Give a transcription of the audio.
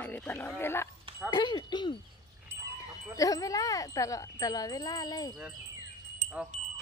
ตลอดเวลา ครับ ตลอดเวลา ตลอดเวลาเลย แม่น เอา